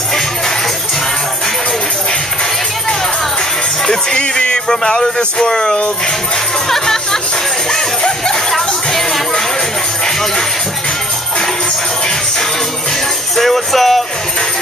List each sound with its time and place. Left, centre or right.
3.8 s music: centre
4.2 s music: left
5.5 s speech: left
6.7 s music: centre
13.4 s music: centre